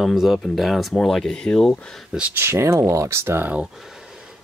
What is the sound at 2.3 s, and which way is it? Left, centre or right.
Speech, right.